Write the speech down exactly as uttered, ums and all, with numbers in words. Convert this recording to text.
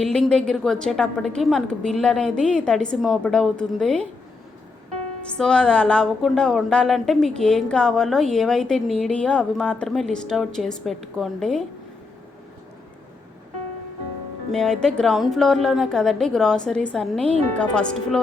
Building దగ్గరికి వచ్చేటప్పటికి మనకు బిల్ అనేది తడిసి మోపెడవుతుంది. సో అది అలా అవ్వకుండా ఉండాలంటే మీకు ఏం కావాలో, ఏవైతే నీడియో అవి మాత్రమే లిస్ట్ అవుట్ చేసి పెట్టుకోండి. మేమైతే గ్రౌండ్ ఫ్లోర్లోనే కదండి గ్రాసరీస్ అన్నీ, ఇంకా ఫస్ట్ ఫ్లోర్.